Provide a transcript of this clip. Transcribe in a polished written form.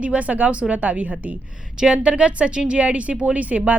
દિવસ અગાઉ સુરત આવી હતી, જે અંતર્ગત સચિન જીઆઈડીસી પોલીસે.